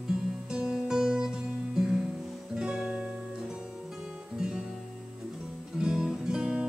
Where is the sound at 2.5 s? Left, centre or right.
Centre.